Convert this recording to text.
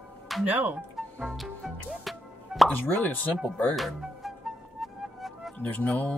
No. It's really a simple burger. There's no